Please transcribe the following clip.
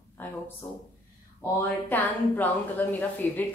I hope so. और tan brown colour मेरा favourite.